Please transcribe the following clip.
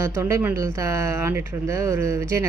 தொண்டை மண்டலத்தை ஆண்டுட்டு இருந்த ஒரு விஜயநகர.